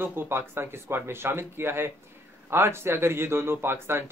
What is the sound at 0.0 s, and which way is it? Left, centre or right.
Speech, right.